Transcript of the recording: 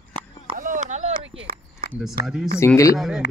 Single.